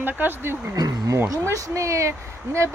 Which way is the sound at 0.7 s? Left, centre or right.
Right.